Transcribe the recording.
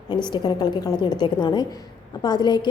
അതിന് സ്റ്റിക്കറൊക്കെ ഇളക്കി കളഞ്ഞെടുത്തേക്കുന്നതാണ്. അപ്പോൾ അതിലേക്ക്.